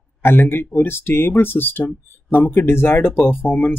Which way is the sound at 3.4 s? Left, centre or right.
Left.